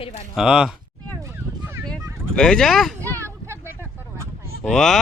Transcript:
હા, બેજા. વાહ.